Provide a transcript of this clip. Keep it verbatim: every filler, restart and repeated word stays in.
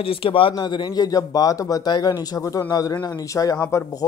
जिसके बाद नाज़रीन ये जब बात बताएगा अनीशा को तो नाज़रीन अनीशा यहाँ पर बहुत।